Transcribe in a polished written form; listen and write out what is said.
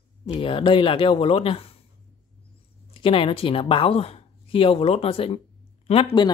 Thì đây là cái overload nhá. Cái này nó chỉ là báo thôi. Khi overload nó sẽ ngắt bên này.